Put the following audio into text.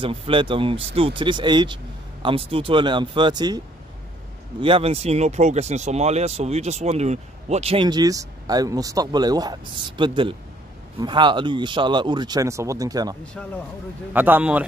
And fled, and still to this age, I'm still toiling, I'm 30. We haven't seen no progress in Somalia, so we're just wondering what changes ay mustaqbal ay wax isbedel maxaa adigu insha Allah u rajaynaysa waddankeena? Insha Allah waxaan u rajaynaya. Haddaan.